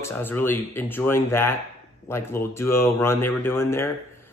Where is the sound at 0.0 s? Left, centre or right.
Centre.